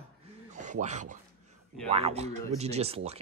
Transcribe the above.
Wow. Yeah, wow. Really Would you just look